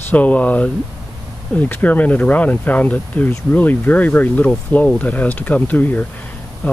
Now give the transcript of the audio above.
So I experimented around and found that there's really very, very little flow that has to come through here.